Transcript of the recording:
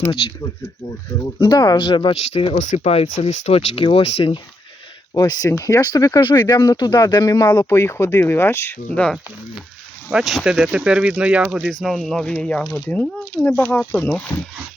Значить, да, вже, бачите, осипаються лісточки, осінь. Осінь. Я ж тобі кажу, йдемо туди, де ми мало поїходили, бач? Да. Бачите, де тепер видно ягоди, знов нові ягоди. Ну, небагато, ну.